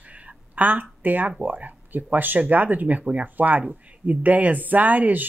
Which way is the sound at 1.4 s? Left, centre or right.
Right.